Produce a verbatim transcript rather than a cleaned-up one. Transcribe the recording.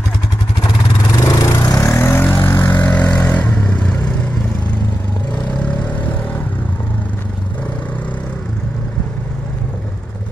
(no speech)